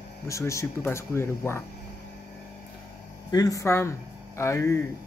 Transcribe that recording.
Vous serez surpris parce que vous allez voir. Une femme a eu